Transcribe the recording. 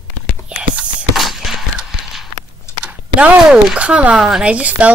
Yes. No, come on. I just fell.